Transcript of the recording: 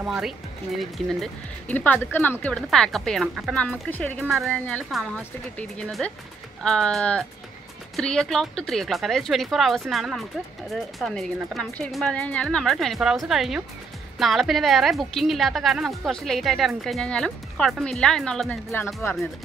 മാറി ഇങ്ങനെ ഇരിക്കുന്നുണ്ട്. ഇനി പതുക്കെ നമുക്ക് ഇവിടുന്ന് പാക്കപ്പ് ചെയ്യണം. അപ്പം നമുക്ക് ശരിക്കും പറഞ്ഞു കഴിഞ്ഞാൽ ഫാം ഹൗസിൽ കിട്ടിയിരിക്കുന്നത് 3 o'clock to 3 o'clock, അതായത് 24 അവേഴ്സിനാണ് നമുക്ക് അത് തന്നിരിക്കുന്നത്. അപ്പം നമുക്ക് ശരിക്കും പറഞ്ഞു കഴിഞ്ഞാൽ നമ്മുടെ 24 അവേഴ്സ് കഴിഞ്ഞു. നാളെ പിന്നെ വേറെ ബുക്കിംഗ് ഇല്ലാത്ത കാരണം നമുക്ക് കുറച്ച് ലേറ്റ് ആയിട്ട് ഇറങ്ങിക്കഴിഞ്ഞാലും കുഴപ്പമില്ല എന്നുള്ള ഇതിലാണ് ഇപ്പോൾ പറഞ്ഞത്.